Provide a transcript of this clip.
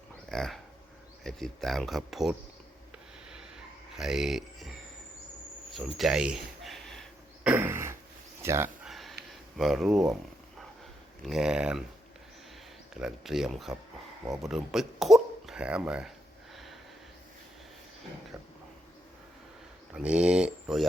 อ่ะ ให้ติดตามครับโพสต์ ใคร สนใจ จะ มาร่วม งาน กำลังเตรียมครับ หมอประดมไปขุดหามา ครับ ตอนนี้ตัว